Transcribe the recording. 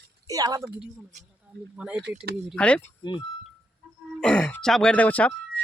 এই আলাদা ভিডিও বানাবো, আমি মানে এটা এটা নিয়ে ভিডিও। আরে চাপ, গাড়ি দেখো চাপ।